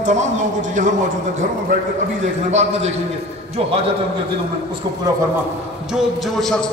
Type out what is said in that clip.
तमाम लोगों को जो यहाँ मौजूद है, घरों में बैठकर अभी देख रहे हैं, बाद में देखेंगे, जो हाजत है उनके दिलों में उसको पूरा फरमा। जो जो शख्स।